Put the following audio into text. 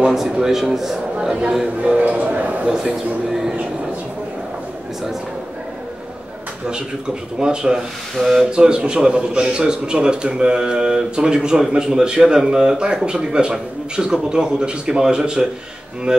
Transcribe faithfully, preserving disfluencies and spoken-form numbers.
One situations, I believe uh, those things will be decisive. Ja szybciutko przetłumaczę. E, Co jest kluczowe, padło pytanie, co jest kluczowe w tym, e, co będzie kluczowe w meczu numer siedem, e, tak jak w poprzednich meczach, wszystko po trochu, te wszystkie małe rzeczy. Mm,